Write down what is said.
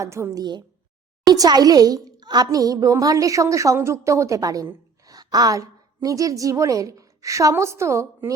মাধ্যম দিয়ে। আপনি চাইলেই আপনি ব্রহ্মাণ্ডের সঙ্গে সংযুক্ত হতে পারেন আর নিজের জীবনের সমস্ত।